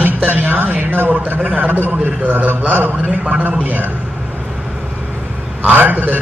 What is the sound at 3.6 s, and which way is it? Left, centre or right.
Speech, right.